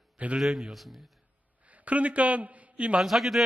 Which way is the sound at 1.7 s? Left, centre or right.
Right.